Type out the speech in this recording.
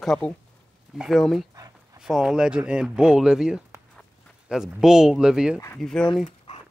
Couple, you feel me? Fawn Legend and Bolivia. That's Bolivia, you feel me?